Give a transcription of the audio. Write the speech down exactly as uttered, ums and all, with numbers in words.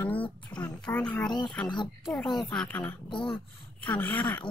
Turan. Foon horii kan hedduu keessaa kana kan hara.